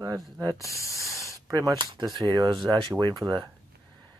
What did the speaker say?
That's pretty much this video. I was actually waiting for the